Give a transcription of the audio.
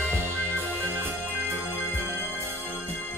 (no speech)